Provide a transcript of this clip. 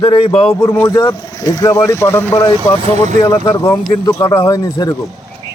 এই বাবুপুর মৌজার ইকরাবাড়ি, পাঠানপাড়া এই পার্শ্ববর্তী এলাকার গম কিন্তু কাটা হয়নি সেরকম।